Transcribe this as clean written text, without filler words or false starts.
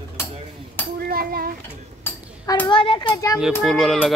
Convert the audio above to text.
फूल वाला। और वो देखो जामुन ये फूल वाला लगा।